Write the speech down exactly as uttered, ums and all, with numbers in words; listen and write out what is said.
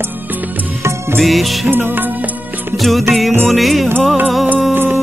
বেশ নয় যদি মনে হয়।